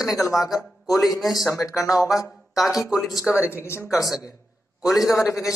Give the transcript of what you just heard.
निकलवा कर कॉलेज में सबमिट करना होगा ताकि कॉलेज उसका वेरिफिकेशन कर सके। कॉलेज का वेरिफिकेशन।